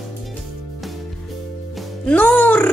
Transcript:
Ну,